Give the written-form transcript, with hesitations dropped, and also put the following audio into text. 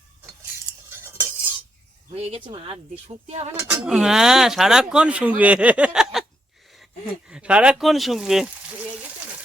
হয়ে গেছে মা, আর শুকতে হবে না তো। হ্যাঁ, সারাক্ষণ শুকবে, সারাক্ষণ শুকবে। হয়ে গেছে।